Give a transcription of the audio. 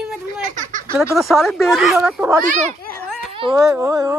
तेरे को तो सारे बेच दूंगा मैं कबाड़ी को। ओए ओए।